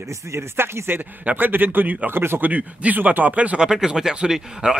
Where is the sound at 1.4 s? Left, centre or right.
Right.